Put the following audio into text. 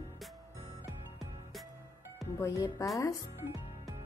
با یه بست.